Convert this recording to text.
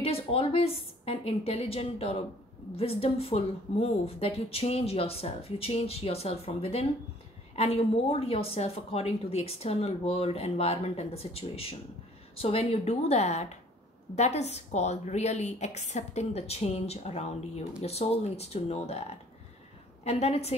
It is always an intelligent or a wisdomful move that you change yourself. You change yourself from within and you mold yourself according to the external world, environment, and the situation. So when you do that, that is called really accepting the change around you. Your soul needs to know that. And then it says,